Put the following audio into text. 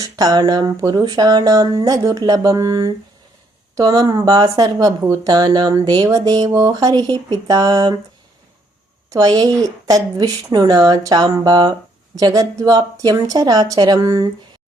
दुष्टानां पुरुषाणां न दुर्लभम्। त्वमम्बा सर्वभूतानां देवदेवो हरिः पिता। त्वयैतद्विष्णुना चाम्बा जगद्व्याप्तं चराचरम्।